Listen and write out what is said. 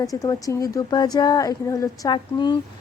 আছে তোমার চিংড়ি দোপাজা, এখানে হলো চাটনি।